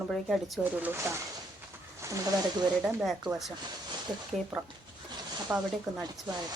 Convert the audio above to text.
മ്പോഴേക്ക് അടിച്ചു വരുള്ളൂ കേട്ടോ. നമ്മുടെ വിറക് വരയുടെ ബാക്ക് വശം തെക്കേപ്പുറം. അപ്പോൾ അവിടെയൊക്കെ ഒന്ന് അടിച്ച് വാരട്ടെ.